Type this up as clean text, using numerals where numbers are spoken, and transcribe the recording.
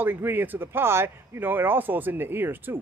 All the ingredients to the pie, you know, it also is in the ears too.